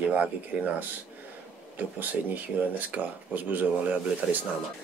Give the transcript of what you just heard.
Diváky, kteří nás do poslední chvíle dneska povzbuzovali a byli tady s náma.